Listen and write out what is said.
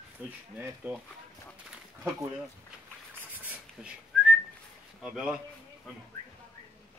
Dođi, ne to. Kako je? Dođi. A Bela, ajmo.